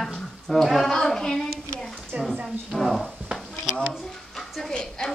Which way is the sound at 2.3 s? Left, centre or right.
Centre.